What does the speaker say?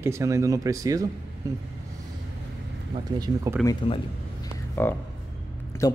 Que esse ano ainda não preciso. Uma cliente me cumprimentando ali. Ó. Então,